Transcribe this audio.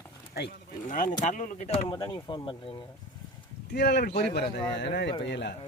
ஐ, நான் கடலூர் கிட்ட வரும்போது தான் நீங்கள் ஃபோன் பண்ணுறீங்க. தீரால இப்படி பொறி போறேன். என்ன நீ பையலா?